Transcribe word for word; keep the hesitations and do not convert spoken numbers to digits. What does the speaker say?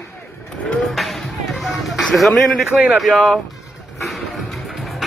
It's the community cleanup, y'all.